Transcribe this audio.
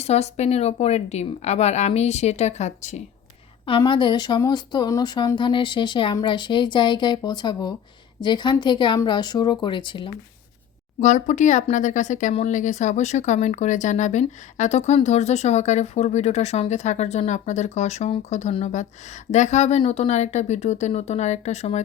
সসপ্যানের ওপরের ডিম, আবার আমি সেটা খাচ্ছি। আমাদের সমস্ত অনুসন্ধানের শেষে আমরা সেই জায়গায় পৌঁছাবো যেখান থেকে আমরা শুরু করেছিলাম। গল্পটি আপনাদের কাছে কেমন লেগেছে অবশ্যই কমেন্ট করে জানাবেন। এতক্ষণ ধৈর্য সহকারে ফুল ভিডিওটার সঙ্গে থাকার জন্য আপনাদেরকে অসংখ্য ধন্যবাদ। দেখা হবে নতুন আরেকটা ভিডিওতে নতুন আরেকটা সময়।